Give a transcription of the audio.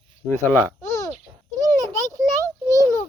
তুমি চালা? তুমি নেদেখিলে তুমি।